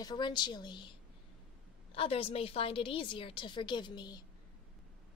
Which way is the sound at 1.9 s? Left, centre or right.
Left.